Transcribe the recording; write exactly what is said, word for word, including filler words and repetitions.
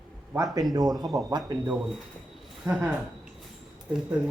วัดเป็นโดนเขาบอกวัดเป็นโดน ตึงๆ